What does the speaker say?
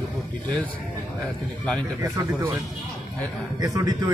উপর ডিটেলস তিনি প্ল্যানিংটা ব্যাখ্যা করেছেন। এসওডিতেও।